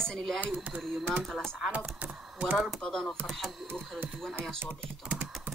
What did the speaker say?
Ilaahay u beriyo maanta Laascaanood, warar badan oo farxad leh oo kala duwan ayaa soo bixi doona.